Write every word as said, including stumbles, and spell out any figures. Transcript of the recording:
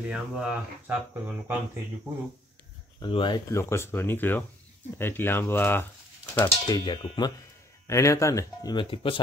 આંબા સાફ કરવાનું કામ થઈ ગયું પૂરું. જો આ એટલો કચરો નીકળ્યો એટલે આંબા ખરાબ થઈ ગયા ટૂંકમાં. એને હતા ને એમાંથી પસાર.